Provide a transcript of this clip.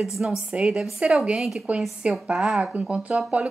Não sei, deve ser alguém que conheceu Paco, encontrou Apolo.